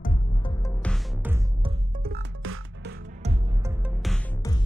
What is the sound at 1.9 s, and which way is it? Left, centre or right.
Music, right.